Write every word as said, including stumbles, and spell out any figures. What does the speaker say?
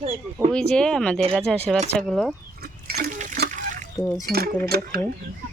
ওই যে আমাদের রাজহাঁসের বাচ্চাগুলো, তো ঝুম করে দেখাই।